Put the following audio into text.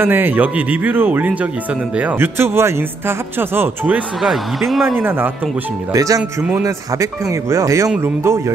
전에 여기 리뷰를 올린 적이 있었는데요. 유튜브와 인스타 합쳐서 조회수가 200만이나 나왔던 곳입니다. 매장 규모는 400평이고요. 대형 룸도